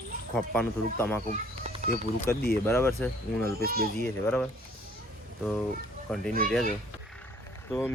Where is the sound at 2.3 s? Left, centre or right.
Centre.